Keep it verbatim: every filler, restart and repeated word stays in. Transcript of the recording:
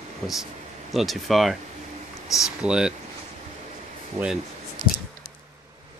Was a little too far. Split. Went.